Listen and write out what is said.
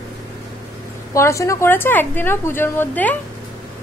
পড়াশোনা করেছো একদিনও পুজোর মধ্যে?